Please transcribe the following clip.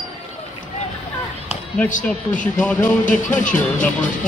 Next up for Chicago, the catcher, number